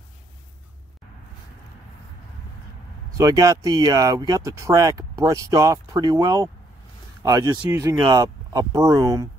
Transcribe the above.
So I got the we got the track brushed off pretty well, just using a broom.